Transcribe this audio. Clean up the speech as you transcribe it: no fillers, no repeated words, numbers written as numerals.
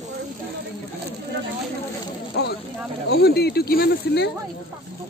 অ ভণ্টি, এইটো কিমান আছিলে?